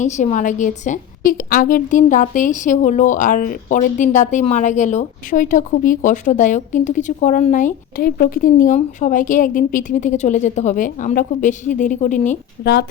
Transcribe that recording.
সে মারা গিয়েছে। ঠিক আগের দিন রাতেই সে হলো আর পরের দিন রাতেই মারা গেল। বিষয়টা খুবই কষ্টদায়ক, কিন্তু কিছু করার নাই, এটাই প্রকৃতির নিয়ম। সবাইকে একদিন পৃথিবী থেকে চলে যেতে হবে। আমরা খুব বেশি দেরি করিনি, রাত।